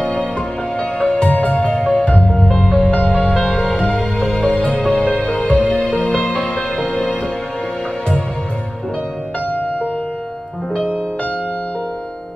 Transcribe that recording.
(no speech)